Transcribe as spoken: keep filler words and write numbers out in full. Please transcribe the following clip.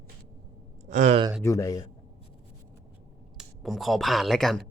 เอออยู่ไหนอะ ผมขอผ่านแล้วกัน